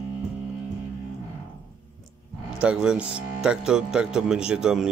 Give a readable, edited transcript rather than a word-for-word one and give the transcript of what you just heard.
Tak więc tak to będzie to.